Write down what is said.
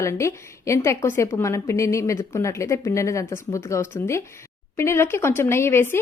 ఎంత ఎక్కువసేపు మనం పిండిని మెదుపుకున్నట్లయితే పిండి అనేది అంత స్మూత్గా వస్తుంది. పిండిలోకి కొంచెం నెయ్యి వేసి.